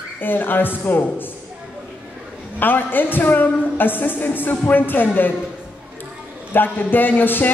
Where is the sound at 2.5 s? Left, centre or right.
Left.